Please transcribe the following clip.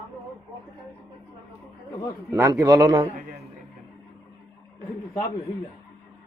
নাম কি বলো না?